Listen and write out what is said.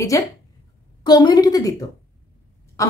নিজের কমিউনিটিতে দিত।